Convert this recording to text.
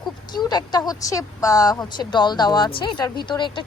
খুব কিউট একটা হচ্ছে ডল দেওয়া আছে। এটার ভিতরে একটা।